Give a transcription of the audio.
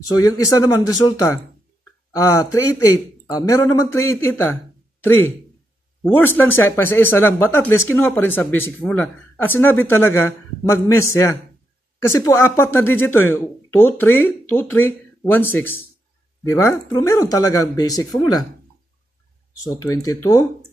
So yung isa naman resulta, 388. Meron naman 388 ah. 3. Worse lang siya, pa sa isa lang, but at least kinuha pa rin sa basic formula. At sinabi talaga, mag-miss siya. Kasi po apat na digit to eh. 2, 3, 2, 3, 1, 6. Di ba? Pero meron talaga basic formula. So 22.